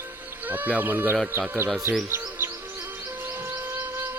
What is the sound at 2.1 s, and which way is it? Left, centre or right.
Music, right.